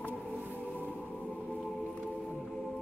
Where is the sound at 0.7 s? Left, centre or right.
Left.